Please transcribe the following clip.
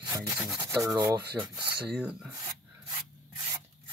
I get some dirt off so I can see it.